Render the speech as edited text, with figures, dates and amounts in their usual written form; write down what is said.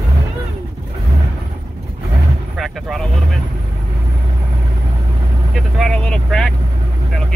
Crack the throttle a little bit. Give the throttle a little crack. That'll